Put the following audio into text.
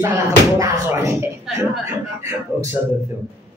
Σαν λαθροποτάσω, ρε. Δόξα τω Θεώ.